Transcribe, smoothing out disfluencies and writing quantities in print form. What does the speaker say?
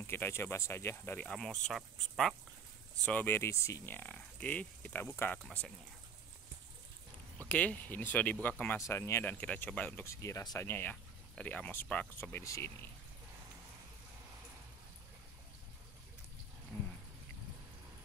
Kita coba saja dari Amo Spark Strawberry C-nya. Oke, kita buka kemasannya. Oke, ini sudah dibuka kemasannya dan kita coba untuk segi rasanya ya dari Amo Spark Strawberry C ini.